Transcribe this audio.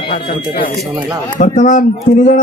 ବର୍ତ୍ତମାନ 3 ଜଣ।